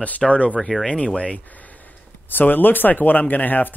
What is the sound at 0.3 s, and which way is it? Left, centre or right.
Speech, left.